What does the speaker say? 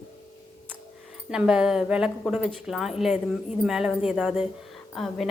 நம்ம விளக்கு கூட வச்சுக்கலாம். இல்லை இது மேலே வந்து ஏதாவது.